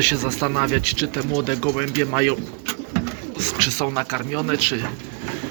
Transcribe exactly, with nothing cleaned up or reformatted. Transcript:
Się zastanawiać, czy te młode gołębie mają, czy są nakarmione, czy,